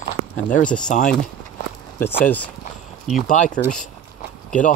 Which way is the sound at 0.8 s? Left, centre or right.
Left.